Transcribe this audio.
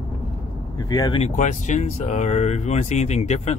If you have any questions or if you want to see anything different,